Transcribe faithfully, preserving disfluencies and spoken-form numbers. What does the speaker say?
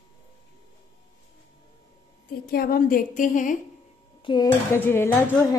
देखिए अब हम देखते हैं कि गजरेला जो है।